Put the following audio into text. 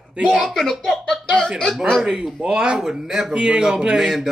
Boy, I'm finna fuck that thing. Murder you, boy. I would never bring up a man.